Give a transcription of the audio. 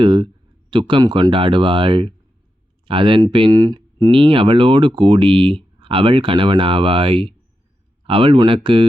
துக்கம் கொண்டாடுவாள். அதன்பின் நீ அவளோடு கூடி அவள் கணவனாவாய். அவள் உனக்கு.